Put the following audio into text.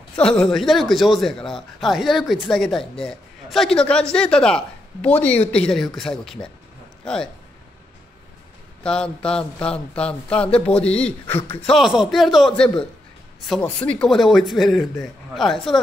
そうそうそう、左フック上手やから、はい、左フックにつなげたいんで、さっきの感じで、ただ、ボディ打って左フック最後決め。はい。タンタンタンタンタンで、ボディフック。そうそうってやると全部、その隅っこまで追い詰めれるんで、はい、そんな。